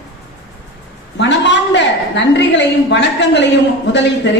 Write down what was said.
மனமார்ந்த நன்றிகளையும் வணக்கங்களையும் முதலில்.